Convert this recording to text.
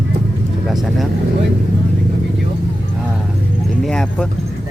Sebelah sana. Ini apa?